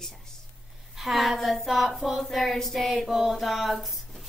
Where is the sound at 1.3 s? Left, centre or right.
Centre.